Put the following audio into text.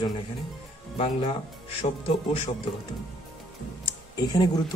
জন্য এখানে বাংলা শব্দ ও শব্দ গঠন। এখানে গুরুত্ব।